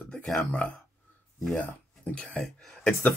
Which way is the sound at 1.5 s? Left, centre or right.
Left.